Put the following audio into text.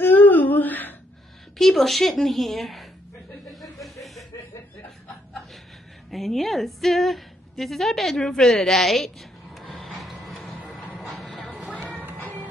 Ooh, people shitting here. And yeah, this is our bedroom for the night.